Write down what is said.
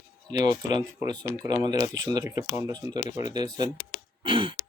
তিনি অক্লান্ত পরিশ্রম করে আমাদের এত সুন্দর একটা ফাউন্ডেশন তৈরি করে দিয়েছেন।